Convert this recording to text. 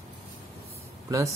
plus.